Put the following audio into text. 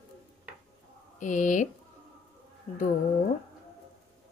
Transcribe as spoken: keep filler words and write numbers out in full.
एक, दो।